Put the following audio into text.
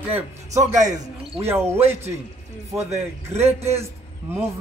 Okay, so guys, we are waiting for the greatest movement.